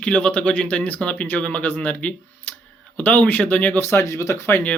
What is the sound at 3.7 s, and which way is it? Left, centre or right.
Speech, left.